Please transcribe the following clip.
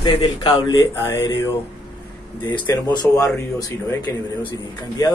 Desde el cable aéreo de este hermoso barrio Siloé, que en hebreo significa enviado.